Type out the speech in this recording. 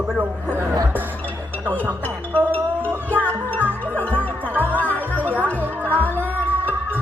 ไม่ลง ขนมสามแตก เออ อยากอะไรที่สุดเลย ล้อเล่นนะคุณผู้หญิงล้อเล่น